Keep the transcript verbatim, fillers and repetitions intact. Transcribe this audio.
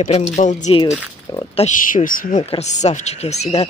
Я прям балдею, вот, тащусь. Мой красавчик, я всегда.